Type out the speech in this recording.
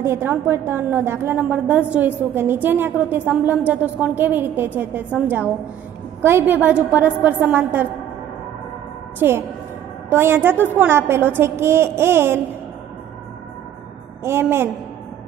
3.3નો દાખલા નંબર 10 જોઈશું કે નીચેની આકૃતિ સમલંબ ચતુષ્કોણ કેવી રીતે છે તે સમજાવો. કઈ બે બાજુ પરસ્પર સમાંતર છે? તો અહીંયા ચતુષ્કોણ આપેલો છે KLMN.